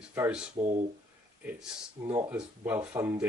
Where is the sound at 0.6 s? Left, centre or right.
Right.